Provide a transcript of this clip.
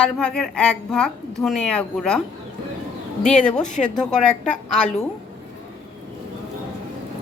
4 ভাগের 1 ভাগ ধনিয়া গুঁড়া। দিয়ে দেবো সেদ্ধ করা একটা আলু।